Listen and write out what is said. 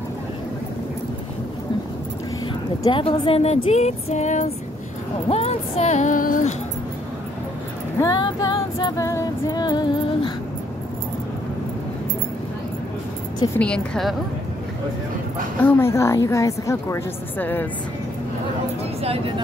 The devil's in the details. 1, 2. Tiffany & Co. Oh my God, you guys, look how gorgeous this is.